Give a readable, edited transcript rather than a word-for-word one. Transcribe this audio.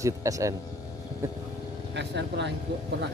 SN. SN pernah.